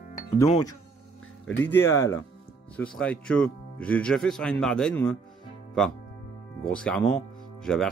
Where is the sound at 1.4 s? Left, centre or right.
Left.